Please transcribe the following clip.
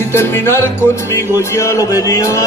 Terminar conmigo ya lo venía.